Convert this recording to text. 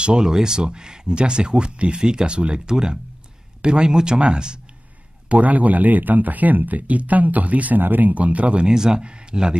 Solo eso ya se justifica su lectura. Pero hay mucho más. Por algo la lee tanta gente y tantos dicen haber encontrado en ella la